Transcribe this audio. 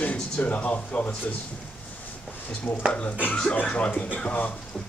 2 to 2.5 kilometres. It's more prevalent that you start driving in the car.